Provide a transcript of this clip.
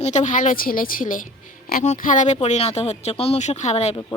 তুমি তো ভালো ছেলে ছিলে, এখন খারাপে পরিণত হচ্ছে, ক্রমশ খারাপে।